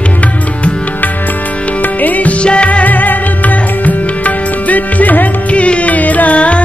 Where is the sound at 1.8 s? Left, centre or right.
Left.